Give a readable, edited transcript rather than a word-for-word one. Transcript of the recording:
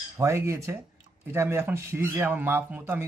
হয়ে গিয়েছে। এটা আমি এখন সিরিজে আমার মাপ মতো আমি।